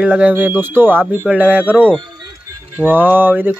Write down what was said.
लगाए हुए हैं दोस्तों, आप भी पेड़ लगाया करो। वाह ये देखो।